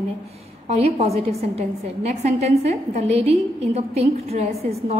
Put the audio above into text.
में, और ये पॉजिटिव सेंटेंस है। नेक्स्ट सेंटेंस है the lady in the pink dress is not।